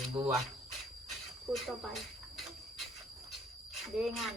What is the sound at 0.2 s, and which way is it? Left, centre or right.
Speech, centre.